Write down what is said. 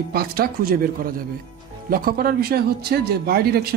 পাথটা খুঁজে বের করা যাবে। লক্ষ্য করার বিষয় হচ্ছে যে বাই ডিরেকশন।